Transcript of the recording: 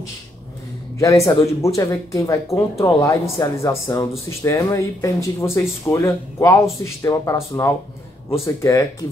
Gerenciador de boot é quem vai controlar a inicialização do sistema e permitir que você escolha qual sistema operacional você quer que